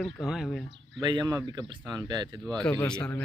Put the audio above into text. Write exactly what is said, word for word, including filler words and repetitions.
कहाँ आए हुए हैं? भाई, हम अभी कब्रिस्तान पे आए थे दुआ के लिए। कब्रिस्तान में।